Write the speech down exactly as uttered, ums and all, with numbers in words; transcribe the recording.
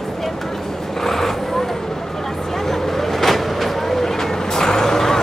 Sistema para que vaciar la.